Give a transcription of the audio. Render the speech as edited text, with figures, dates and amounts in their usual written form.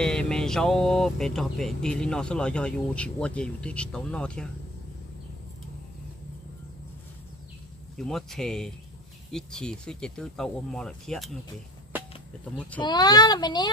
Mẹ rau bé trò bé đi lên nó sẽ là do dù chỉ qua chỉ dù tới chỉ tao nó theo dù mất chè ít chỉ suy chỉ tư tao ôm mò lại thiệt nó chỉ để tao mất chè. Là bên.